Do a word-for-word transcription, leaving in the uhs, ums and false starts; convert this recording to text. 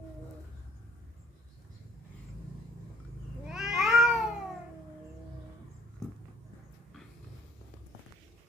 (no speech)